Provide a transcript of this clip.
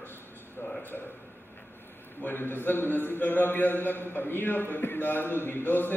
Et cetera. Bueno, entonces algunas cifras rápidas de la compañía. Fue fundada en 2012.